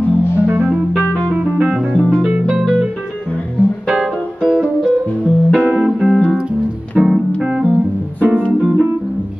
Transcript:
(no speech)